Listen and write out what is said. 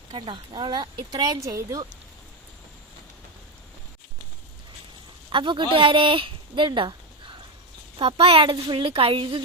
കണ്ടോ, നമ്മൾ ഇത്രയും ചെയ്തു. അപ്പൊ കൂട്ടുകാരെ, ഇതുണ്ടോ, പപ്പായാണിത് ഫുള്ള് കഴുകും.